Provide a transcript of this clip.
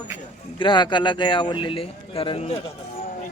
ग्राहकाला गाय आवडलेले, कारण.